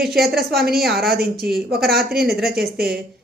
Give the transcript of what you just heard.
ఈ క్షేత్రస్వామిని ఆరాధించి ఒక రాత్రి నిద్ర చేస్తే